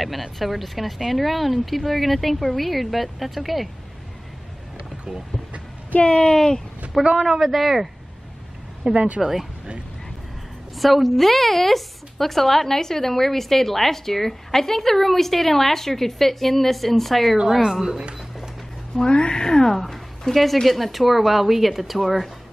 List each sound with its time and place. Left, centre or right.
0.0 s a woman's voice: centre
6.2 s speech: centre
7.2 s a woman's voice: centre
8.9 s a woman's voice: right
9.2 s a woman's voice: centre
10.8 s a woman's voice: centre
17.4 s a woman's voice: centre
17.9 s a sound: right
18.9 s a woman's voice: left; by 22.1 s centre